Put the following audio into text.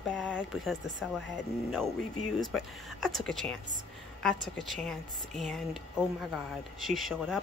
Bag because the seller had no reviews, but I took a chance. I took a chance, and oh my God, she showed up.